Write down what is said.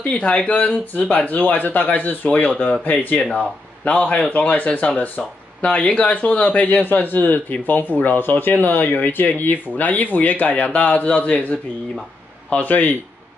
地台跟纸板之外，这大概是所有的配件啊，然后还有装在身上的手。那严格来说呢，配件算是挺丰富的哦。首先呢，有一件衣服，那衣服也改良，大家知道之前是皮衣嘛，好，所以。